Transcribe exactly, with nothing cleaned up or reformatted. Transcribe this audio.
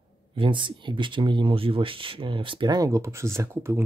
Więc jakbyście mieli możliwość wspierania go poprzez zakupy u